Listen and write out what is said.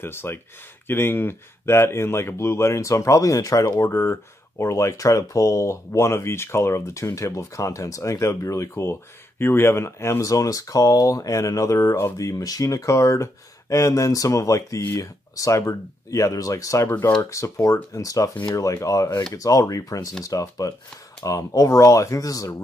This, like getting that in like a blue lettering. So I'm probably going to try to order or like try to pull one of each color of the Toon Table of Contents. I think that would be really cool. Here we have an Amazoness Call and another of the Machina card, and then some of like the cyber, yeah, there's like Cyberdark support and stuff in here, like it's all reprints and stuff, but overall, I think this is a